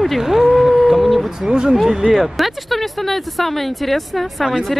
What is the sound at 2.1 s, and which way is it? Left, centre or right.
Speech, centre.